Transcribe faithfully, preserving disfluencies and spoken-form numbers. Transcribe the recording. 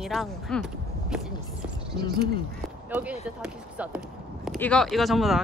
이랑 응. 비즈니스. 음. 여기는 이제 다 기숙사들. 이거 이거 전부 다.